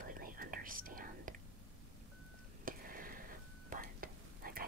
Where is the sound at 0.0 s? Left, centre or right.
Right.